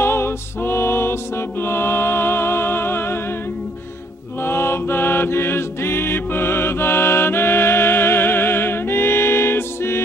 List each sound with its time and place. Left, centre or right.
0.0 s music: left
4.4 s mantra: left